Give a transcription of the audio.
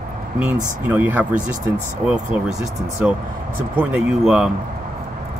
Means, you know, you have resistance, oil flow resistance. So it's important that you